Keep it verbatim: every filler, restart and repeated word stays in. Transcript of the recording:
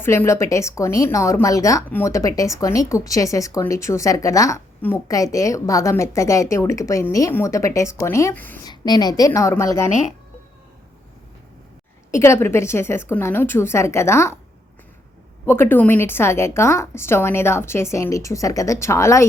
ఫ్లేమ్లో పెట్టేసుకొని నార్మల్గా మూత పెట్టేసుకొని కుక్ చేసేసుకోండి. చూసారు కదా, ముక్క అయితే బాగా మెత్తగా అయితే ఉడికిపోయింది. మూత పెట్టేసుకొని నేనైతే నార్మల్గానే ఇక్కడ ప్రిపేర్ చేసేసుకున్నాను. చూసారు కదా, ఒక టూ మినిట్స్ ఆగాక స్టవ్ అనేది ఆఫ్ చేసేయండి. చూసారు కదా, చాలా.